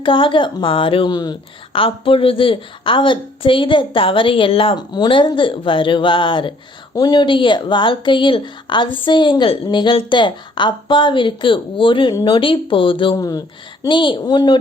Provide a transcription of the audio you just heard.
மாறும். அப்பொழுது அவர் செய்த தவறையெல்லாம் உணர்ந்து வருவார். உன்னுடைய வாழ்க்கையில் அதிசயங்கள் நிகழ்த்த அப்பாவிற்கு ஒரு நொடி போதும். நீ உன்னுடைய